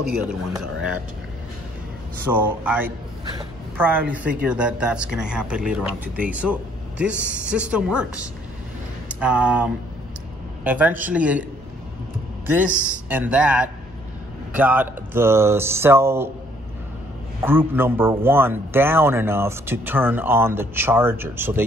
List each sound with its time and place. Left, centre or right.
2.2 s a man's voice: centre
12.4 s a woman's voice: centre
17.4 s a man's voice: centre